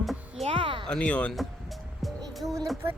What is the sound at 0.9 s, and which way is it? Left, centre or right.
Speech, centre.